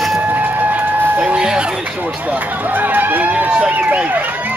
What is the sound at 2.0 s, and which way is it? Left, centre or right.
Speech, right.